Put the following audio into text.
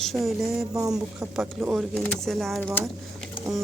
Şöyle bambu kapaklı organizeler var.